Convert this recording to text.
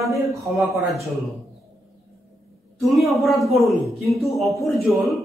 ক্ষমা করার জন্য। তুমি অপরাধ করোনি, কিন্তু অপরজন।